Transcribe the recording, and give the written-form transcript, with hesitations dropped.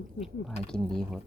ปลากินดีโพด